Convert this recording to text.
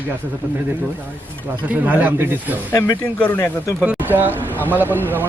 की असं असं पत्र देतो, तो असं असं झालं आमचं डिस्कस. मीटिंग करून एकदा तुम्ही फक्त. आम्हाला पण रवाना.